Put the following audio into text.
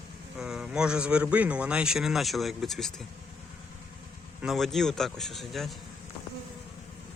Може, з верби, але вона ще не почала якби цвісти. На воді отак ось сидять.